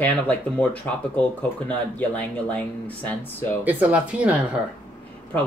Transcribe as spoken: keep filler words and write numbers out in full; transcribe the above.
Fan of like the more tropical coconut ylang ylang scents, so It's a Latina in her. Probably.